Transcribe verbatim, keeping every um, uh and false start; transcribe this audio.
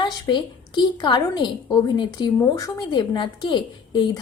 আসবে কি কারণে অভিনেত্রী মৌসুমী দেবনাথকে এই।